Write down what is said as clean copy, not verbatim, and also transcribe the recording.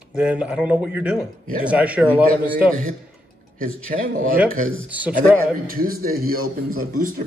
then I don't know what you're doing. Because I share a lot of his stuff. Hit his channel up because I think every Tuesday he opens a booster.